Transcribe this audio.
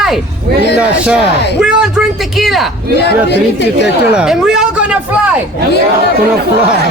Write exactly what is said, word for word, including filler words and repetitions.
We not shy. We all drink tequila. We are drinking tequila. And we all gonna fly. Gonna fly.